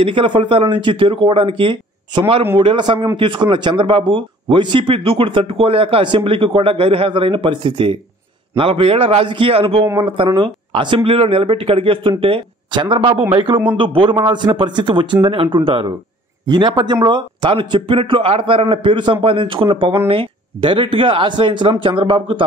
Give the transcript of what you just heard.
ఎన్నికల ఫలితాల నుంచి తేరుకోవడానికి సుమారు 3 ఏళ్ల సమయం తీసుకున్న చంద్రబాబు వైసీపీ దూకుడు తట్టుకోలేక అసెంబ్లీకి కూడా గైర్హాజరైన పరిస్థితి. 40 ఏళ్ల రాజకీయ అనుభవం ఉన్న తనను అసెంబ్లీలో నిలబెట్టి కడిగేస్తుంటే చంద్రబాబు మైకుల ముందు బోరుమనాల్సిన పరిస్థితి వచ్చిందని అంటుంటారు. ఈ నేపథ్యంలో తాను చెప్పినట్లు ఆడతారన్న పేరు సంపాదించుకున్న పవన్ని డైరెక్ట్గా ఆశ్రయించడం చంద్రబాబుకు.